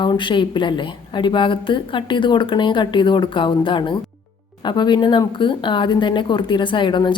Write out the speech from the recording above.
Round ഷേപ്പിലല്ലേ, അടിഭാഗത്ത് cut ചെയ്ത് കൊടുക്കണമെങ്കിൽ കട്ട് ചെയ്ത് കൊടുക്കാവുന്നതാണ്. അപ്പോൾ പിന്നെ നമുക്ക് ആദ്യം തന്നെ കുർത്തിയുടെ സൈഡൊന്നും